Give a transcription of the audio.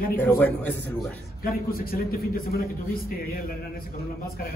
Pero bueno, ese es el lugar. Gannikus, excelente fin de semana que tuviste ayer en la Arena Neza con una máscara.